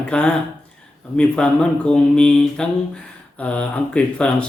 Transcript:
ค้า มีความมั่นคงมีทั้ง อังกฤษฝรั่ง